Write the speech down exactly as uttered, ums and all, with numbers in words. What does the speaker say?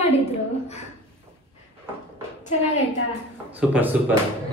ಮಾಡಿದ್ರು, ಚೆನ್ನಾಗಾಯ್ತಾ? Super super.